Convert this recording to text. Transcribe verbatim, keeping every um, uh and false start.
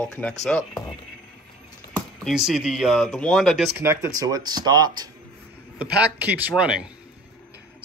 All connects up. You can see the, uh, the wand I disconnected, so it stopped. The pack keeps running.